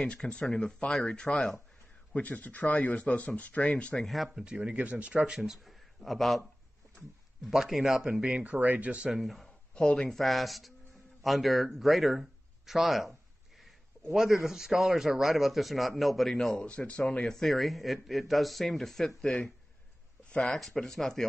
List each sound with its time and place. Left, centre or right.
0.0 s speech: centre
2.1 s a man's voice: left
4.0 s a man's voice: centre
8.1 s speech: centre
9.1 s a man's voice: centre
9.8 s speech: centre
10.1 s a man's voice: centre
16.6 s a man's voice: centre
20.2 s a sound: centre
20.5 s a man's voice: centre